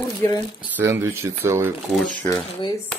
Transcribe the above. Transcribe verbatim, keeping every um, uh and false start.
Бургеры. Сэндвичи целая куча. Лейс.